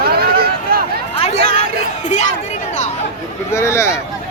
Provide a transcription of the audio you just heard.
എടുത്തല്ലേ?